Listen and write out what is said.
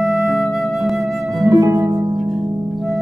(no speech)